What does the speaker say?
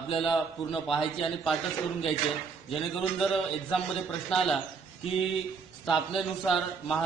आपल्याला पूर्ण पाहायची आणि पाठच करून घ्यायचे, जेणेकरून जर एक्झाममध्ये प्रश्न आला की स्थापनेनुसार.